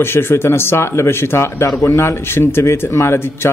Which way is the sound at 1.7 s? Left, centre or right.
Left.